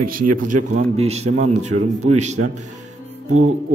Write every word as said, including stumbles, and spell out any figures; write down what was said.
için yapılacak olan bir işlemi anlatıyorum. Bu işlem bu